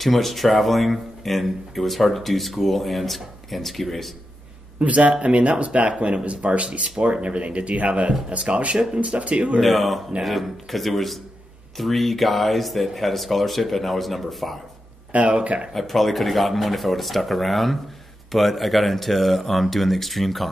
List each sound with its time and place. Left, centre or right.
0.0 s speech: centre
4.7 s speech: right
6.4 s speech: right
9.6 s speech: centre
15.1 s speech: right
15.7 s speech: centre